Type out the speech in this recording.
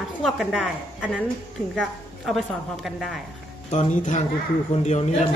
ควบกันได้ อันนั้นถึงจะเอาไปสอนพร้อมกันได้ค่ะ ตอนนี้ทางคุณครูคนเดียวนี่ลำ